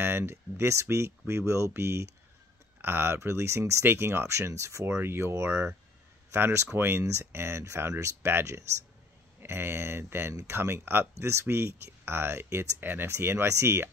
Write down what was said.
And this week we will be releasing staking options for your Founders coins and Founders badges. And then coming up this week, it's NFT NYC.